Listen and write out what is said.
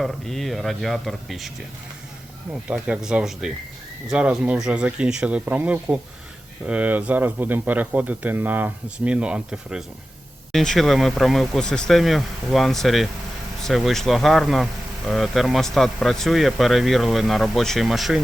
І радіатор пічки. Ну, так як завжди. Зараз ми вже закінчили промивку. Зараз будемо переходити на зміну антифризу. Закінчили ми промивку системі в Лансері. Все вийшло гарно. Термостат працює, перевірили на робочій машині.